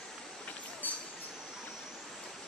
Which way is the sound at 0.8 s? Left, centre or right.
Left.